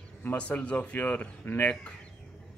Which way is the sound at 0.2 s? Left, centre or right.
Left.